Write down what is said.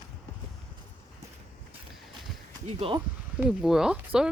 이거? 그게 뭐야?